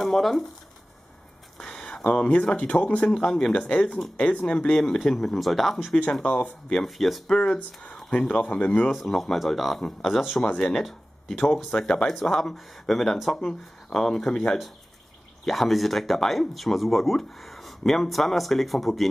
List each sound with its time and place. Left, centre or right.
0.0 s speech: centre
1.6 s a sound: centre
2.5 s speech: left
3.1 s speech: centre
4.7 s speech: centre
6.2 s speech: left
6.7 s speech: centre
7.4 s speech: left
8.9 s speech: centre